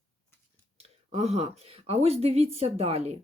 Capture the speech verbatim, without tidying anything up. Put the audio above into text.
Ага, а ось дивіться далі.